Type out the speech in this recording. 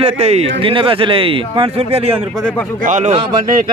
लेते ही कितने पैसे ले? 500 रुपया लिया मेरे पास, 500। हेलो।